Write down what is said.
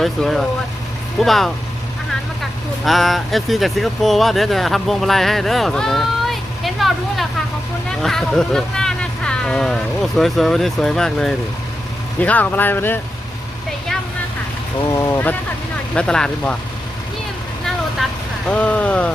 สวยๆว่ะ ผู้บ่าว อาหารมากักตุน FC จากสิงคโปร์ว่าเดี๋ยวจะทำพวงมาลัยให้เด้อ โอ้ สมัย ยเห็นเราดูแล้วค่ะ ขอบคุณนะคะ ขอบคุณล่วงหน้านะคะ เออโอ้สวยสวยวันนี้สวยมากเลยดิมีข้าวกับอะไรวันนี้ แต่ย่ำมากค่ะ โอ้ ไป ค่ะพี่หน่อย ไปตลาดที่บ่ ที่หน้าโลตัสค่ะ เออ